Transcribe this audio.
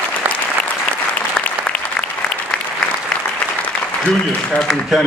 Juniors Catherine Kenny.